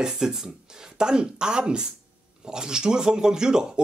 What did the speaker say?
Sitzen, dann abends auf dem Stuhl vorm Computer.